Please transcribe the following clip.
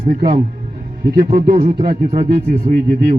Захисникам, які продовжують ратні традиції своїх дідів.